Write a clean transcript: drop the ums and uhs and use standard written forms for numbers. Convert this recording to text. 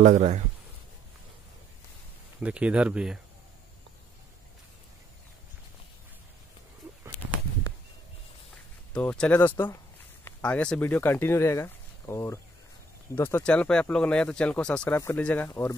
लग रहा है। देखिए इधर भी है। तो चलिए दोस्तों, आगे से वीडियो कंटिन्यू रहेगा। और दोस्तों चैनल पर आप लोग नए हैं तो चैनल को सब्सक्राइब कर लीजिएगा और।